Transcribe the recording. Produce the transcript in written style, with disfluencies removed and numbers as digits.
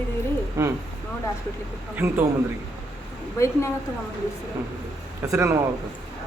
ಇದೀವಿ ರೀ. ನೋಡಿ ಹಾಸ್ಪಿಟ್ಲಿಗೆ. ಹೆಂಗೆ ತೊಗೊಂಬಂದ್ರಿ? ಬೈಕ್ನಾಗ ತೊಗೊಂಬಂದಿವಿ ಸರ್. ಹೆಸರೇನು ಅವ್ರದ್ದು?